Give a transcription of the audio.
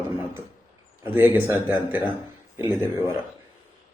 ಮಾತು. ಅದು ಹೇಗೆ ಸಾಧ್ಯ ಅಂತೀರಾ? ಇಲ್ಲಿದೆ ವಿವರ.